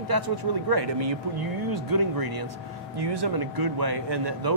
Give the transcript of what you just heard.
That's what's really great. I mean, you use good ingredients, you use them in a good way, and that those